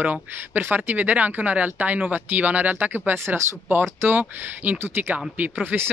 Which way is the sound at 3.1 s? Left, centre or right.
Right.